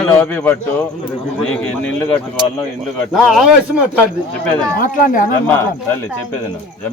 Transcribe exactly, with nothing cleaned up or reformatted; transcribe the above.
ఓపిక పట్టు, నీకు ఎన్ని ఇల్లు కట్టుకోవాలనో ఇల్లు కట్టు. నా ఆవేశం మాట్లాడి. చెప్పేది మాట్లాడండి. అమ్మా తల్లి, చెప్పేది.